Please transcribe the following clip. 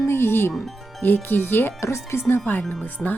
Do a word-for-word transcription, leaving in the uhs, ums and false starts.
Гімн, які є розпізнавальними знаками.